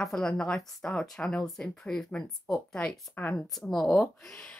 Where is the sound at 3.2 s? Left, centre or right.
Left.